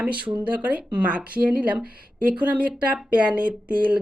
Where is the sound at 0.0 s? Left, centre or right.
Right.